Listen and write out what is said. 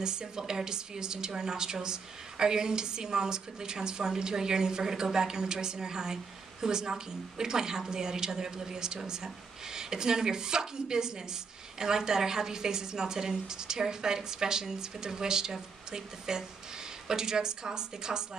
The sinful air diffused into our nostrils. Our yearning to see Mom was quickly transformed into a yearning for her to go back and rejoice in her high. Who was knocking? We'd point happily at each other, oblivious to what was happening. It's none of your fucking business! And like that, our happy faces melted into terrified expressions with the wish to have pleaded the fifth. What do drugs cost? They cost life.